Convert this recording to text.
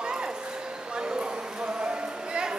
Yes.